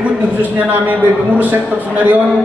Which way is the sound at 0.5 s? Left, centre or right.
Right.